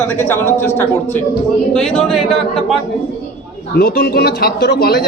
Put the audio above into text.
তাদেরকে চালানোর চেষ্টা করছে। তো এই ধরনের এটা একটা পার্ট। নতুন কোনো ছাত্র কলেজে।